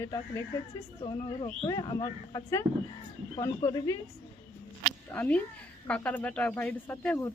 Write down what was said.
এটা রেখেছিস তো অনুগ্রহ করে আমার কাছে ফোন করবি, আমি কাকার বেটা ভাইয়ের সাথে ঘুরতে।